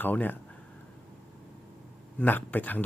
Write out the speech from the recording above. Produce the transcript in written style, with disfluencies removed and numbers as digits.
เขาเนี่ย หนักไปทาง